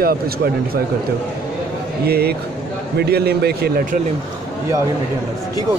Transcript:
आप इसको आइडेंटिफाई करते हो। ये एक मीडियल लिम्ब, एक ये लेटरल लिम्ब, ये आगे मीडियन नर्व, ठीक हो।